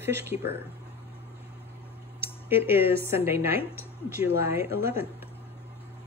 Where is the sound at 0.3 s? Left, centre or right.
Left.